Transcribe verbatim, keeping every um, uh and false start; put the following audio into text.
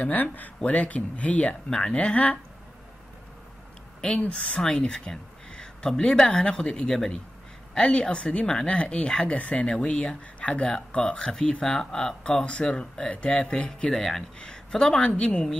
تمام، ولكن هي معناها insignificant. طب ليه بقى هناخد الإجابة دي؟ قال لي أصل دي معناها إيه؟ حاجة ثانوية، حاجة خفيفة، قاصر، تافه كده يعني. فطبعا دي مميتة.